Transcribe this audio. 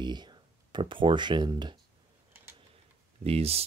Proportioned these